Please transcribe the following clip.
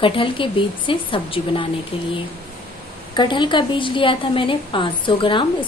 कटहल के बीज से सब्जी बनाने के लिए। कटहल का बीज लिया था मैंने 500 ग्राम।